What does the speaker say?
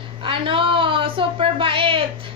Ano, super bait.